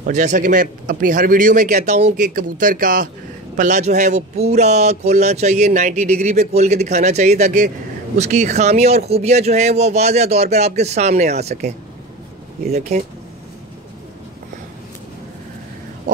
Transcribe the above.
और जैसा कि मैं अपनी हर वीडियो में कहता हूँ कि कबूतर का पल्ला जो है वो पूरा खोलना चाहिए, 90 डिग्री पे खोल के दिखाना चाहिए ताकि उसकी खामियां और खूबियां जो हैं वो वाज़ेह तौर पर आपके सामने आ सकें। ये देखें।